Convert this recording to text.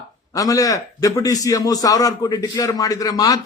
ಆಮೇಲೆ deputy CM ಸಾವಿರಾರು ಕೋಟಿ ಡಿಕ್ಲೇರ್ ಮಾಡಿದ್ರೆ ಮಾತ್ರ.